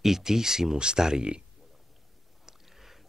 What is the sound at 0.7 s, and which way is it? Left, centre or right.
Speech, right.